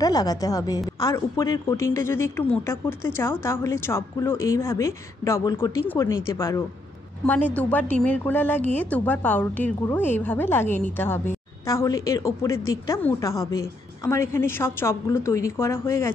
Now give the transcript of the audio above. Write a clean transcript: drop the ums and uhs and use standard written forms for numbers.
লাগাতে হবে। আর উপরের কোটিংটা যদি একটু মোটা করতে চাও তাহলে চপগুলো এইভাবে ডবল কোটিং করে নিতে পারো, মানে দুবার ডিমের গোলা লাগিয়ে দুবার পাউরুটির গুঁড়ো এইভাবে লাগিয়ে নিতে হবে, তাহলে এর ওপরের দিকটা মোটা হবে। আমার এখানে সব চপগুলো তৈরি করা হয়ে গেছে।